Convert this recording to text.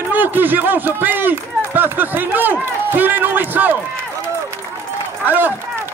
Nous qui gérons ce pays, parce que c'est nous qui les nourrissons. Alors,